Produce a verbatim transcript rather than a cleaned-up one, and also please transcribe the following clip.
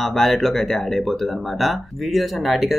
వ్యాలెట్లోకి అయితే యాడ్ అయిపోతుంది అనమాట. Videos and article.